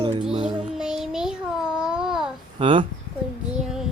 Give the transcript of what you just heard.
เลยมา ทำไมไม่พอ ฮะ คนเดียว